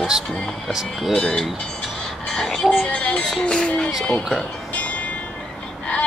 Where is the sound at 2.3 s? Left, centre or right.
Centre.